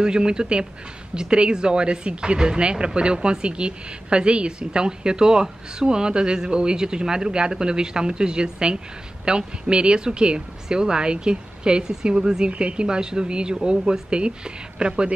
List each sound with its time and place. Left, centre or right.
0.0 s speech: centre
12.4 s speech: right